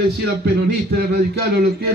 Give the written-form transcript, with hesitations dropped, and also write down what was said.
Si era peronista, era radical o lo que era.